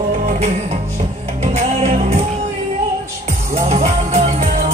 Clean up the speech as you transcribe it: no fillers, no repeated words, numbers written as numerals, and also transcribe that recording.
Не ревнуєш, лаванда.